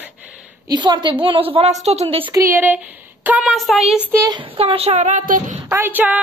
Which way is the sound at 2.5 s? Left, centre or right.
Right.